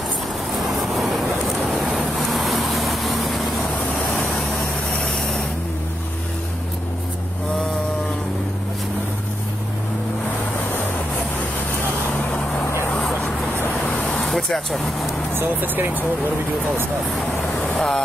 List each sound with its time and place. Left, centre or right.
0.7 s vehicle: centre
4.9 s vehicle: centre
12.9 s vehicle: centre
15.3 s speech: right
17.7 s speech: centre